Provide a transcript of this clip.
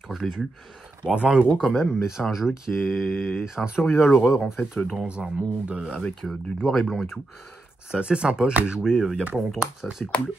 Quand je l'ai vu. Bon, à 20 € quand même, mais c'est un jeu qui est... C'est un survival horror, en fait, dans un monde avec du noir et blanc et tout. C'est assez sympa, j'ai joué il n'y a pas longtemps, c'est assez cool.